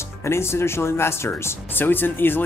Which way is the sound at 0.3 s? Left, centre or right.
Left.